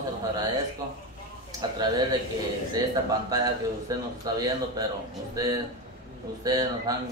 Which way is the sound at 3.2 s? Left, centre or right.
Centre.